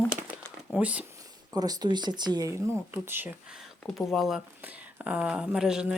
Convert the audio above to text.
Ось користуюся цією. Ну, тут ще купувала мережену.